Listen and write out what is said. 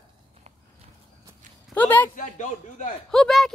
Who back? Said don't do that. Who back?